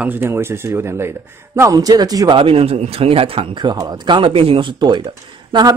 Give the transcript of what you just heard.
长时间维持是有点累的。那我们接着继续把它变成一台坦克好了。刚刚的变形都是对的。那它。